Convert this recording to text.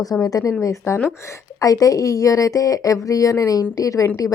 కోసం అయితే నేను వేస్తాను. అయితే ఈ ఇయర్ అయితే ఎవ్రీ ఇయర్ నేను ఏంటి 20.